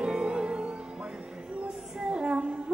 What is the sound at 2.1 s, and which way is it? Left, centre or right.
Child singing, right.